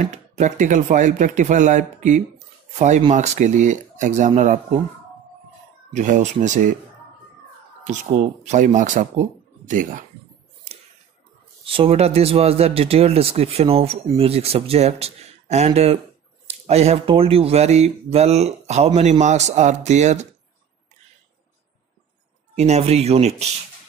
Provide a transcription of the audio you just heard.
Practical file आपकी 5 marks के लिए एग्जामिनर आपको जो है उसमें से उसको 5 मार्क्स आपको देगा। सो बेटा, this was the detailed description of music subject and I have told you very well how many marks are there in every unit.